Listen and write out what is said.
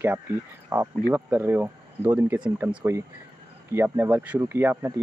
है आपकी, आप गिव अप कर रहे हो 2 दिन के सिम्टम्स को ही, कि आपने वर्क शुरू किया अपना।